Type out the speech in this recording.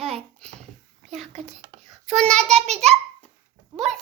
Evet. Bir dakika. Sonra da bir de bu.